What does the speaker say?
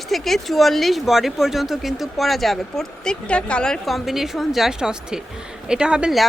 থেকে 44 বডি পর্যন্ত কিন্তু পরা যাবে। প্রত্যেকটা colour combination just অস্থির। এটা হবে।